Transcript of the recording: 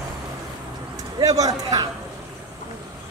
ए बरखा।